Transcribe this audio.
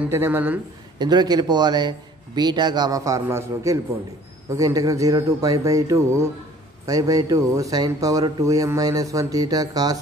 వెంటనే మనం ఎందులోకి వెళ్ళిపోవాలి? బీటా గామా ఫార్ములాస్లోకి వెళ్ళిపోండి. Okay, integral 0 to pi by 2 sine power 2m minus 1 theta cos.